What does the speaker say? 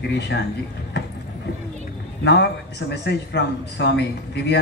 Girishanji. Now it's a message from Swami Divya.